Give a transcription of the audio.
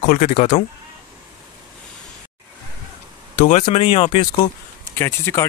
खोल के दिखाता हूँ। तो गाइस मैंने यहाँ पे इसको कैंची से काट।